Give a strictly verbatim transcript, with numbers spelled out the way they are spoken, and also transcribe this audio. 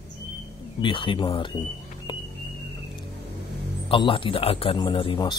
bi khimarin. Allah tidak akan menerima.